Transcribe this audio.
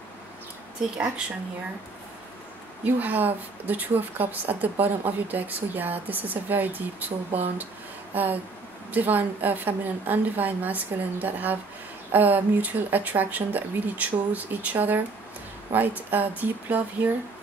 Take action here. You have the Two of Cups at the bottom of your deck, so yeah, this is a very deep soul bond. Divine feminine and divine masculine that have a mutual attraction, that really chose each other, right? Deep love here.